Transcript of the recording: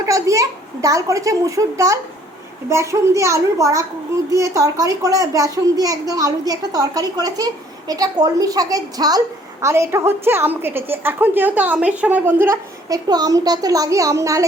দিয়ে ডাল করেছে, মুসুর ডাল, বেসন দিয়ে আলুর বড়া দিয়ে তরকারি করে, বেসন দিয়ে একদম আলু দিয়ে একটা তরকারি করেছি। এটা কলমি শাকের ঝাল, আর এটা হচ্ছে আম কেটেছে। এখন যেহেতু আমের সময় বন্ধুরা, একটু আমটা তো লাগে, আম নাহলে।